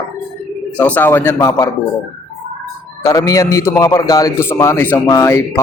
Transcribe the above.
Sausawan yan, mga par, durog. Karamihan nito, mga par, galing to sa mga ano, sa may.